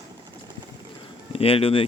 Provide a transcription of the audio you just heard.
Є люди,